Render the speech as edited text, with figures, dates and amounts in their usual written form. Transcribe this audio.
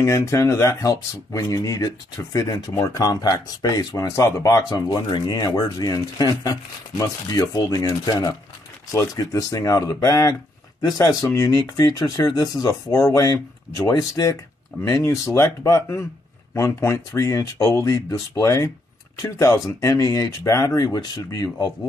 Antenna, that helps when you need it to fit into more compact space. When I saw the box, I'm wondering, yeah, where's the antenna? Must be a folding antenna. So let's get this thing out of the bag. This has some unique features here. This is a four-way joystick, a menu select button, 1.3-inch OLED display, 2000 mAh battery, which should be a